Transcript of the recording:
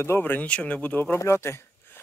Добре, нічим не буду обробляти.